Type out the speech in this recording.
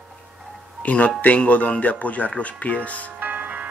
Y no tengo dónde apoyar los pies.